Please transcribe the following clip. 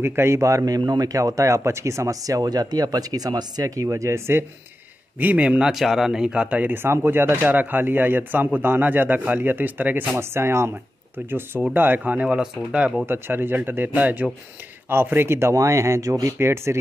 क्योंकि कई बार मेमनों में क्या होता है, अपच की समस्या हो जाती है। अपच की समस्या की वजह से भी मेमना चारा नहीं खाता। यदि शाम को ज़्यादा चारा खा लिया या शाम को दाना ज़्यादा खा लिया तो इस तरह की समस्याएं आम हैं। तो जो सोडा है, खाने वाला सोडा है, बहुत अच्छा रिजल्ट देता है। जो आफरे की दवाएं हैं, जो भी पेट से।